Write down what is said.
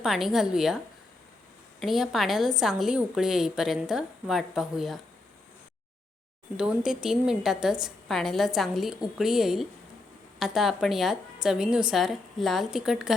पाणी घालूया आणि या पाण्याला चांगली उकळी येईपर्यंत वाट पाहूया. 2 ते 3 मिनिटातच पाण्याला चांगली उकळी येईल. आता आपण यात चवीनुसार लाल तिखट.